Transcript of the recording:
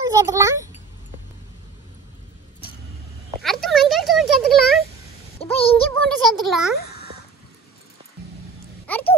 சேர்த்துக்கலாம். அடுத்து மஞ்சள் தூள் சேர்த்துக்கலாம். இப்போ இஞ்சி பூண்டு சேர்த்துக்கலாம். அடுத்து.